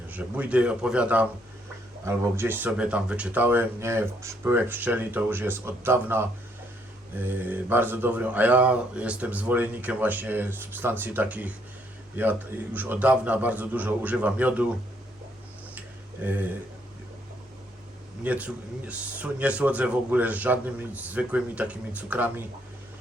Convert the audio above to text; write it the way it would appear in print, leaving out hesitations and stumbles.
Że bójdy opowiadam, albo gdzieś sobie tam wyczytałem. Nie, pyłek pszczeli to już jest od dawna bardzo dobry, a ja jestem zwolennikiem właśnie substancji takich. Ja już od dawna bardzo dużo używam miodu. Nie słodzę w ogóle z żadnymi zwykłymi takimi cukrami.